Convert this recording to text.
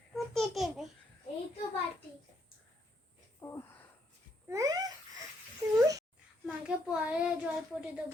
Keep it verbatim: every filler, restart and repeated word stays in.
পটে দেবে। এই তো বাটি। মাকে পরে জল পটে দেবো।